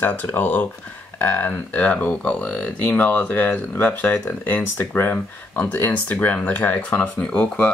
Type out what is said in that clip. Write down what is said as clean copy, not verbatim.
Staat er al op. En we hebben ook al het e-mailadres en de website en de Instagram. Want de Instagram, daar ga ik vanaf nu ook wat.